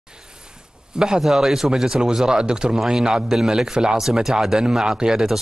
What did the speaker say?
بحث رئيس مجلس الوزراء الدكتور معين عبد الملك في العاصمة عدن مع قيادة.